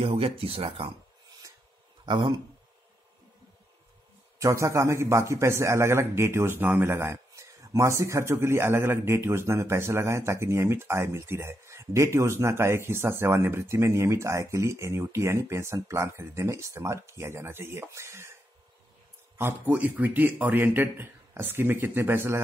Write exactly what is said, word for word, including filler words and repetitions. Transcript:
यह हो गया तीसरा काम। अब हम चौथा काम है कि बाकी पैसे अलग अलग डेट योजनाओं में लगाएं। मासिक खर्चों के लिए अलग अलग डेट योजना में पैसे लगाएं ताकि नियमित आय मिलती रहे। डेट योजना का एक हिस्सा सेवानिवृत्ति में नियमित आय के लिए एन्युटी यानी पेंशन प्लान खरीदने में इस्तेमाल किया जाना चाहिए। आपको equity oriented scheme में कितने पैसे लगा।